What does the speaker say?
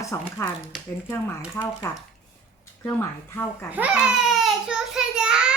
สองคันเป็นเครื่องหมายเท่ากับ เครื่องหมายเท่ากับ เฮ้ นะคะ ชูชนะ